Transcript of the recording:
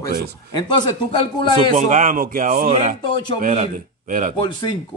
Pesos. Entonces tú calculas eso. Supongamos que ahora 108 mil Espérate, espérate. Por 5.